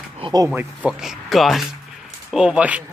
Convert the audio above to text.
Oh my fucking god. Oh my.